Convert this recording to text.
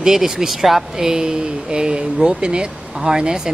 Did is we strapped a rope in it, a harness, and